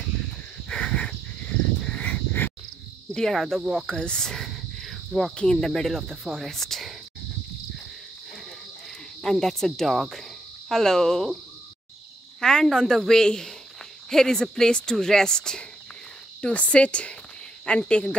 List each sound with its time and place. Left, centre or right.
0.7 s a sound: centre
3.1 s cricket: centre
3.7 s speech: centre
5.3 s speech: left
5.6 s cricket: centre
9.2 s speech: centre
12.4 s speech: centre